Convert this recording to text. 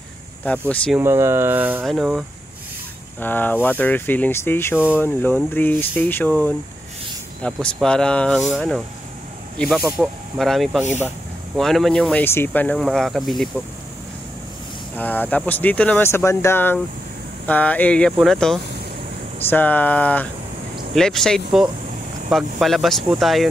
Tapos yung mga water refilling station, laundry station. Tapos parang iba pa po, marami pang iba. Kung ano man yung maisipan ng makakabili po. Tapos dito naman sa bandang area po na to, sa left side po, pag palabas po tayo.